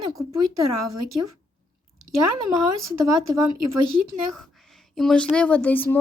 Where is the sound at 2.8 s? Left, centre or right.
Right.